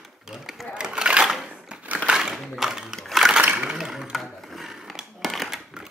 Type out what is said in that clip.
What? We're out of the stickers? I think they got used already. We only have one pack left. Oh.